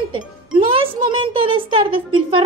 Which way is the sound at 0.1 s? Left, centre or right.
Centre.